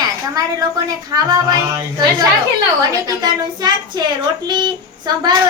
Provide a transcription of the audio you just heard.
તમારે લોકોને ખાવા હોય તો ચલો, પનીર ટીકાનું શાક છે, રોટલી, સંભારો.